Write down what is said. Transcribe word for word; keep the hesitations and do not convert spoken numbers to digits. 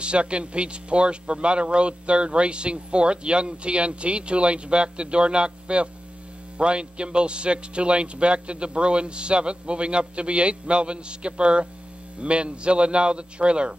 Second, Pete's Porsche, Bermuda Road third, racing fourth. Young T N T, two lanes back to Dornoch fifth. Bryant Gimbel sixth, two lanes back to DeBruin seventh. Moving up to be eighth, Melvin Skipper, Manzilla now the trailer.